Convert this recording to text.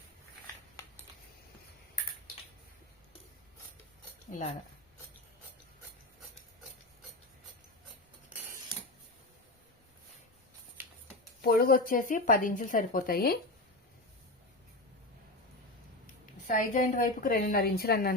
ఇలాగా పొడుగు వచ్చేసి 10 ఇంచులు సరిపోతాయి. సైడ్ జాయింట్ వైపుకు 2.5 ఇంచులు అన్నాను.